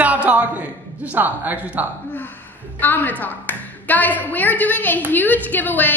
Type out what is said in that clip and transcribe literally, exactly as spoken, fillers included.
Stop talking. Just stop. Actually stop. I'm gonna talk. Guys, we are doing a huge giveaway.